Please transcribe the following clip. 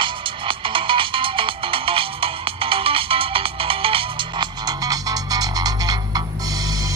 (no speech)